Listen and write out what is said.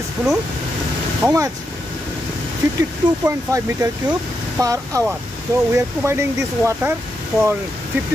Flow, how much? 52.5 meter cube per hour. So we are providing this water for 50.